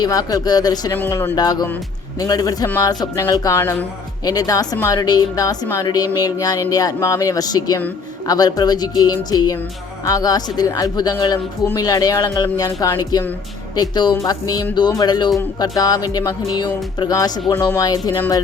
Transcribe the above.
യുവാക്കൾക്ക് ദർശനങ്ങളുണ്ടാകും. നിങ്ങളുടെ വൃദ്ധന്മാർ സ്വപ്നങ്ങൾ കാണും. എന്റെ ദാസന്മാരുടെയും ദാസിമാരുടെയും മേൽ ഞാൻ എന്റെ ആത്മാവിനെ വർഷിക്കും. അവർ പ്രവചിക്കുകയും ചെയ്യും. ആകാശത്തിൽ അത്ഭുതങ്ങളും ഭൂമിയിൽ അടയാളങ്ങളും ഞാൻ കാണിക്കും. രക്തവും അഗ്നിയും ധൂമപടലവും. കർത്താവിന്റെ മഹനീയവും പ്രകാശപൂർണവുമായ ദിനം.